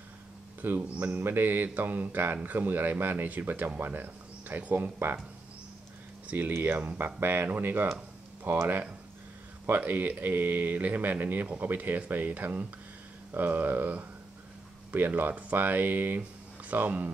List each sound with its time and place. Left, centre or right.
0.6 s a man's voice: right
4.9 s speech: right
6.2 s speech: right
9.7 s speech: right